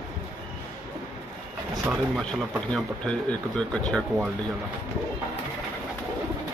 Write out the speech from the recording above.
سارے ماشاءاللہ پٹھیاں پٹھے، اک توں اک اچھا کوالٹی والا۔